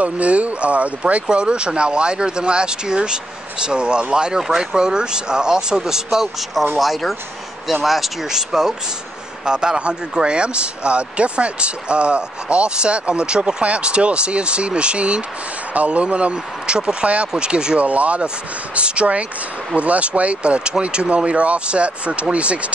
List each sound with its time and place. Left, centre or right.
0.0 s speech: right